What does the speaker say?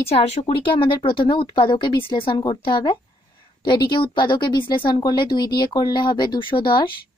420কে আমাদের প্রথমে উৎপাদকে বিশ্লেষণ করতে হবে। তো এটিকে উৎপাদকে বিশ্লেষণ করলে 2 দিয়ে করলে হবে 210।